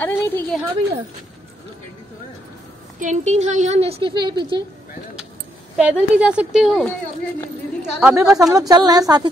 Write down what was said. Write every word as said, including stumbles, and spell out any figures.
अरे नहीं ठीक है। हाँ भैया, कैंटीन, हाँ यहाँ नेस्कैफे है पीछे, पैदल भी जा सकते हो। अभी बस हम लोग चल रहे हैं साथ ही।